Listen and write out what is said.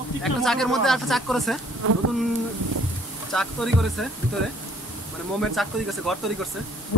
একটা চাকের মধ্যে একটা চাক করেছে, নতুন চাক তৈরি করেছে ভিতরে, মানে মোমের চাক তৈরি করেছে, ঘর তৈরি করছে।